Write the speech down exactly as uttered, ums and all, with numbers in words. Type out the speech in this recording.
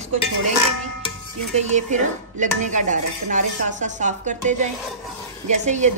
इसको छोड़ेंगे नहीं क्योंकि ये फिर लगने का डर है। किनारे साथ साथ साफ करते जाएं। जैसे ये।